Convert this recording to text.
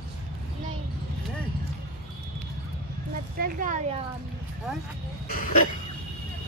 नहीं। नहीं। मैं चल जा रहा। हाँ?